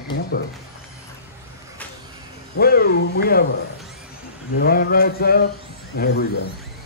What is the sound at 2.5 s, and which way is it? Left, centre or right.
Speech, left.